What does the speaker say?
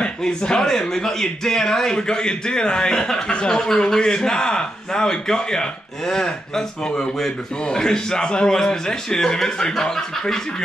We've got him. We've got your DNA. We got your DNA. You thought we were weird. Nah, now we got you. Yeah, you thought we were weird before. This is our prized possession in the mystery box. A piece of